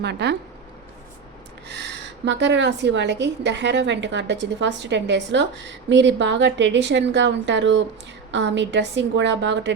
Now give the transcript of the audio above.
అనమాట. మకర రాశి వాళ్ళకి the hierophant card వచ్చింది. ఫస్ట్ 10 డేస్లో మీరు బాగా ట్రెడిషన్గా ఉంటారు. మీ డ్రెస్సింగ్ కూడా బాగా.